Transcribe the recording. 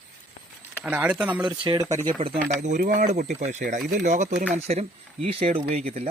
അടുത്ത നമ്മളൊരു ഷെയ്ഡ് പരിചയപ്പെടുത്തുന്നുണ്ട്. ഇത് ഒരുപാട് പൊട്ടിപ്പോയ ഷെയ്ഡാണ്. ഇത് ലോകത്തൊരു മനുഷ്യരും ഈ ഷെയ്ഡ് ഉപയോഗിക്കത്തില്ല.